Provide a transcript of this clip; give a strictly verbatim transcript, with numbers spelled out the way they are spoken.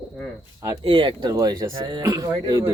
আর এই একটার বয়স আছে। এই।